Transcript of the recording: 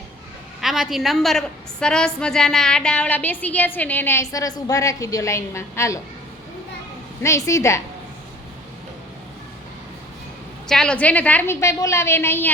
આમાંથી નંબર સરસ મજાના આડાઅવળા બેસી ગયા છે ને, એને અહીં સરસ ઊભા રાખી દો લાઈનમાં. હાલો, નહીં, સીધા. ચાલો, જેને ધાર્મિકભાઈ બોલાવે એને અહીંયા.